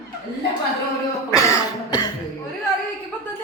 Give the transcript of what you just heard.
എല്ലാ പാത്രവും ഒരു ഒരു കറി വെക്കുമ്പോ തന്നെ.